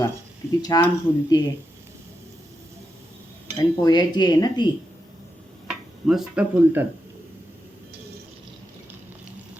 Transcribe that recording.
किती छान फुलते, आणि पोह्याची आहे ना ती, मस्त फुलतात.